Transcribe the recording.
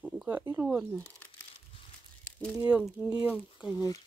Cũng gãy luôn này. Nghiêng, nghiêng, cành này.